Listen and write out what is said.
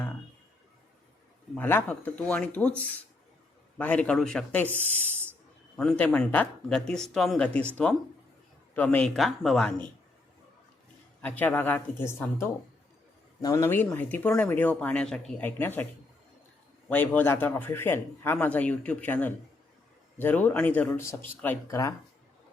मला फक्त तू आणि तूच बाहेर काढू शकतेस. म्हणून ते म्हणतात, गतिस्त्वम गतिस्त्वम त्वमेका भवानी. आजच्या भागात इथेच थांबतो. नवनवीन माहितीपूर्ण व्हिडिओ पाहण्यासाठी, ऐकण्यासाठी वैभव दातार ऑफिशियल हा माझा यूट्यूब चॅनल जरूर आणि जरूर सबस्क्राईब करा.